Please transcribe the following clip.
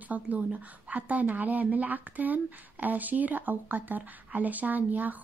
تفضلونه، وحطينا عليه ملعقتين شيرة أو قطر علشان ياخذ.